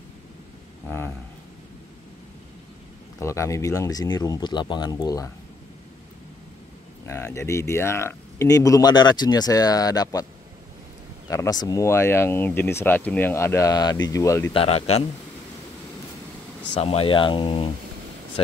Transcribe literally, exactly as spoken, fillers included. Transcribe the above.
Nah, kalau kami bilang di sini rumput lapangan bola. Nah, jadi dia ini belum ada racunnya saya dapat. Karena semua yang jenis racun yang ada dijual di Tarakan sama yang saya